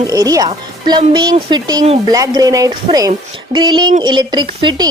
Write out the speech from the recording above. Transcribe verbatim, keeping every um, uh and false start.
Area, plumbing fitting, black granite frame, grilling, electric fitting.